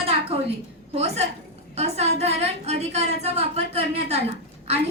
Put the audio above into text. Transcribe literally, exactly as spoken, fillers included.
दाखवली. हो, स- असाधारण अधिकाराचा वापर करण्यात आला आणि.